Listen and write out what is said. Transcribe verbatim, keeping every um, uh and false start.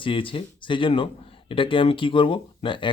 চেয়েছে, সেই জন্য এটাকে আমি কি করব না।